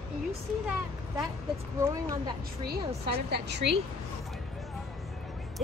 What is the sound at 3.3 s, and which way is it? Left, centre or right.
Speech, right.